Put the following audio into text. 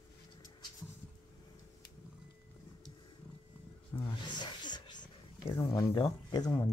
알았어, 알았어, 알았어. 계속 먼저, 계속 먼저.